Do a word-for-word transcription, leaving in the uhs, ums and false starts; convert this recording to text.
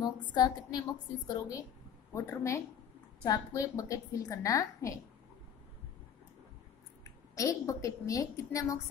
Mugs का कितने mugs use करोगे वाटर में, जो आपको एक बकेट फिल करना है। एक बकेट में कितने मग्स?